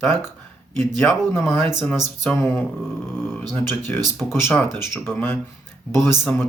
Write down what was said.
Так? І дьявол намагається нас в цьому, значить, спокушати, щоб ми були.